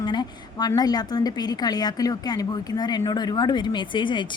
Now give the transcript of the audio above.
അങ്ങനെ വണ്ണം ഇല്ലാത്തതിന്റെ പേര് കളിയാക്കലും ഒക്കെ അനുഭവിക്കുന്നവർ എന്നോട് ഒരുപാട് പേര് മെസ്സേജ് അയച്ചു.